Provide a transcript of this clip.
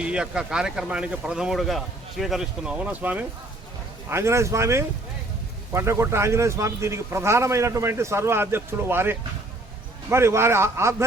ఈ యొక్క కార్యక్రమానికి ప్రథముడుగా స్వీకరిస్తున్నాం. అవునా స్వామి? ఆంజనేయ స్వామి, కొండగుట్ట ఆంజనేయ స్వామి దీనికి ప్రధానమైనటువంటి సర్వ అధ్యక్షులు వారే. మరి వారి